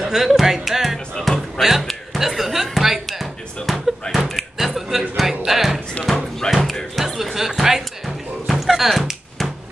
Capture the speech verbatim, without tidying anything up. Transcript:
Hook right there. That's the hook right Yep. there. That's the hook right there. It's the hook right there. That's the hook right there. It's the hook right there. That's the hook right there. Uh.